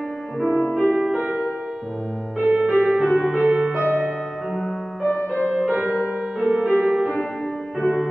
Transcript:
(no speech)